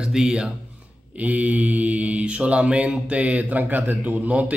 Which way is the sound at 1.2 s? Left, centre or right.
Right.